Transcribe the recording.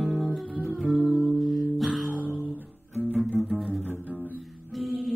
(no speech)